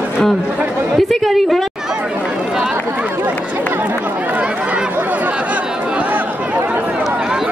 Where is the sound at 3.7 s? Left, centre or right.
Right.